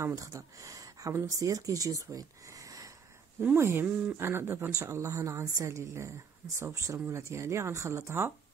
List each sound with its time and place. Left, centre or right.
0.0 s speech: right
3.5 s a woman's voice: right
4.7 s a woman's voice: right